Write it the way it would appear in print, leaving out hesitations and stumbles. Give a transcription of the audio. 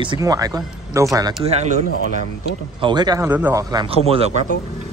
Sính ngoại quá, đâu phải là cứ hãng lớn họ làm tốt đâu. Hầu hết các hãng lớn rồi họ làm không bao giờ quá tốt.